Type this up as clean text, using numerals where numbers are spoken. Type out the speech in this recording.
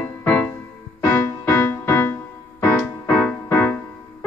(no speech)